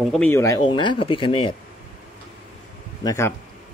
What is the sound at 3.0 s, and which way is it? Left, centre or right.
Speech, centre.